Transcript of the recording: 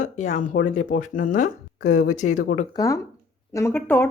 ഈ ആം ഹോളിന്റെ പോർഷനൊന്ന് കേവ് ചെയ്ത് കൊടുക്കാം. നമുക്ക്.